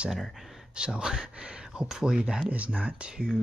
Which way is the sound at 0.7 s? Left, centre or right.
Centre.